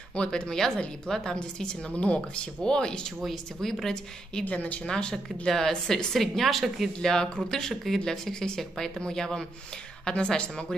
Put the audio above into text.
Вот, поэтому я залипла, там действительно много всего, из чего есть выбрать, и для начинашек, и для средняшек, и для крутышек, и для всех-всех-всех. Поэтому я вам однозначно могу